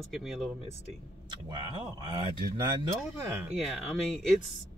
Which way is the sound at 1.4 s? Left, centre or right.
Centre.